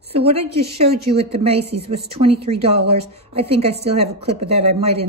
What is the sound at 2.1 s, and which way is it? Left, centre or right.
A woman's voice, centre.